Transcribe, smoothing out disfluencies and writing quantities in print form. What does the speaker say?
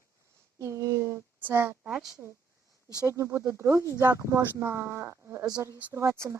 І це перший. І сьогодні буде другий, як можна зареєструватися на